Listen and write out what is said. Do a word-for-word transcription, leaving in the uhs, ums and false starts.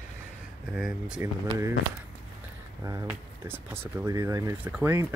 And in the move, um, there's a possibility they move the queen.